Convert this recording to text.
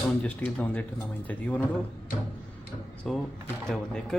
ಒಂಜಿ ಸ್ಟೀಲ್ದ ಒಂದೆಟ್ಟು ನಮ್ಮ ಇಂಚ ಜೀವನಡು. ಸೊ ಇತ್ತೆ ಒಂದೆಕ್.